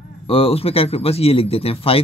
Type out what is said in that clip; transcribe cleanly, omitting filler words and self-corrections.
उसमें कैलकुलेट बस ये लिख देते हैं 5।